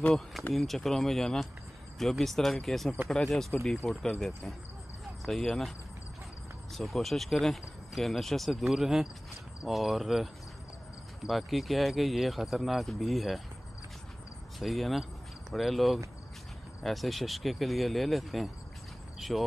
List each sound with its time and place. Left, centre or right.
0.5 s speech: centre
6.7 s speech: centre
14.6 s speech: centre